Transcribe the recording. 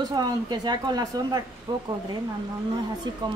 Aunque sea con la sonda, poco drena, no es así como.